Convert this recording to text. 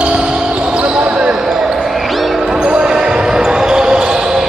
Dobrze, młody!